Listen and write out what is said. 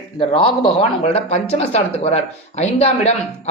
இந்த ராகு பகவான் உங்களோட பஞ்சமஸ்தானத்துக்கு வரார். 5ஆம் இடம்.